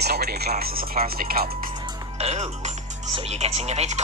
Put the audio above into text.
It's not really a glass, it's a plastic cup. Oh, so you're getting a bit